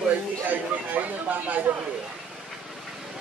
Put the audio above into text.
ឯងនេះឯងនឹងបានដៃទៅវា។